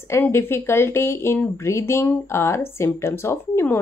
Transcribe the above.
And difficulty in breathing are symptoms of pneumonia.